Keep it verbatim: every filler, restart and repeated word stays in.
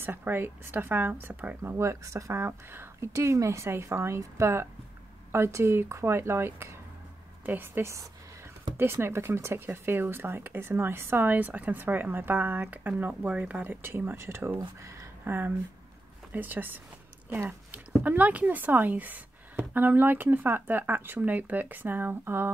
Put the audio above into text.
Separate stuff out, separate my work stuff out. I do miss A five, but I do quite like this. This, this notebook in particular feels like it's a nice size. I can throw it in my bag and not worry about it too much at all. Um, it's just, yeah, I'm liking the size, and I'm liking the fact that actual notebooks now are.